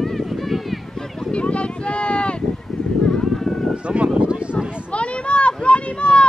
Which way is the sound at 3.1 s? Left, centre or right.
Centre.